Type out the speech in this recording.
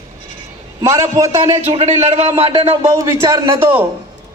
મારા પોતાને ચૂંટણી લડવા માટેનો બહુ વિચાર નહોતો.